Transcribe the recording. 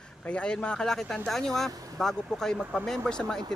Kaya ayan mga kalaki, tandaan nyo ha, bago po kayo magpa-member sa mga